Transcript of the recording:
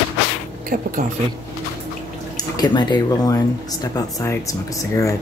Cup of coffee. Get my day rolling, step outside, smoke a cigarette.